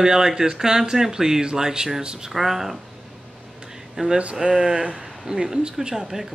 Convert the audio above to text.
If y'all like this content, please like, share, and subscribe. And let me scoot y'all back.